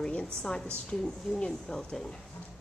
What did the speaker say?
Inside the Student Union building.